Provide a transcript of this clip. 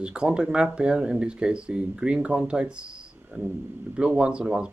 Contact map here, in this case the green contacts and the blue ones are the ones.